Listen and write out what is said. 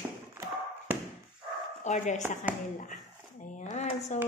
order sa kanila. Ayan. So,